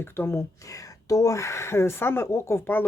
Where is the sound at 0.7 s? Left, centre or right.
Left.